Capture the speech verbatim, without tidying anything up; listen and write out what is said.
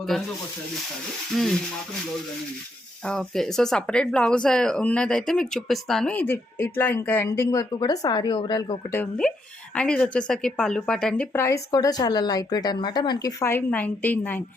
దానికి ఒక స్టైల్ ఇస్తాడు. దీనికి మాత్రం బ్లౌజ్ రన్నింగ్ ఇస్తాడు. Okay, so separate blouse ఉన్నదైతే మీకు చూపిస్తాను. ఇది ఇట్లా ఇంకా ఎండింగ్ వరకు కూడా సారీ ఓవరాల్గా ఒకటే ఉంది. అండ్ ఇది వచ్చేసరికి పల్లు పార్ట్ అండి. ప్రైస్ కూడా చాలా లైట్ వెయిట్ అనమాట మనకి, five ninety nine.